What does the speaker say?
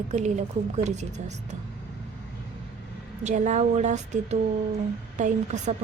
कलेला खूप गरजेचं असतं. ज्याला आवड असते तो टाईम कसा पण.